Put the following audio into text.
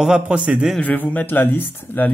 On va procéder, je vais vous mettre la liste